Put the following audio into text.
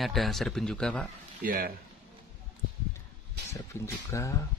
Ada serbin juga, Pak. Ya. Serbin juga.